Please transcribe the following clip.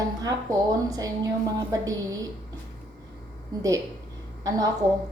Hapon sa inyo, mga badi. Hindi. Ano ako?